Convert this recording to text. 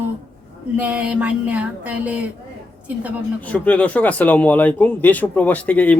নেয় মান্য, তাহলে চিন্তা ভাবনা। সুপ্রিয় দর্শক, আসসালামু আলাইকুম। দেশ ও প্রবাস থেকে এই